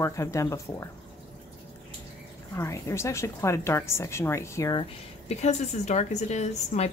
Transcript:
Work I've done before. All right, there's actually quite a dark section right here. Because it's as dark as it is, my